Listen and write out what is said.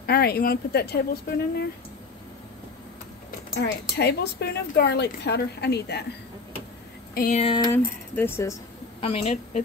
All right, you want to put that tablespoon in there? All right, tablespoon of garlic powder. I need that. And this is, I mean,